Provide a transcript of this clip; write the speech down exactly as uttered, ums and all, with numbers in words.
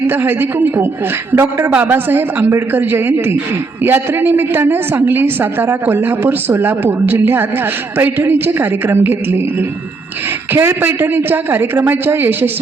Haldi Kunku, doctor Babasaheb Ambedkar जयंती यात्रेनिमित्तानं सांगली, सातारा, कोल्हापूर, सोलापूर जिल्ह्यात पैठणीचे कार्यक्रम घेतले. खेळ पैठणीच्या कार्यक्रमाच्या यशस्वी.